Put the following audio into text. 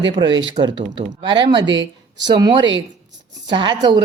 प्रवेश करतो. गाभाऱ्यामध्ये समोर एक 6 चौरस.